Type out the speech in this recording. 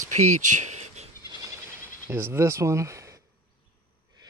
Peach is this one.